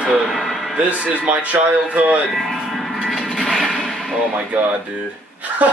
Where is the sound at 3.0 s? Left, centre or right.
Centre.